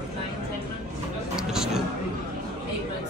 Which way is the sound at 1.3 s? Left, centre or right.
Centre.